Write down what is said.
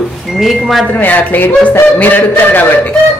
మీకు మాత్రమే అట్లా ఏడిపిస్తారు, మీరు అడుగుతారు కాబట్టి.